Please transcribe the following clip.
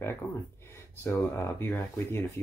Back on. So I'll be back with you in a few.